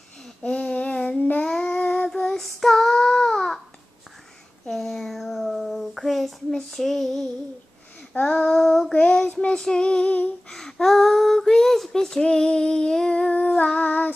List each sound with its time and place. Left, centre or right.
0.4 s child singing: left
4.6 s child singing: centre
8.1 s female singing: left
8.5 s child singing: centre
8.9 s child singing: centre
10.5 s child singing: centre; by 14.1 s left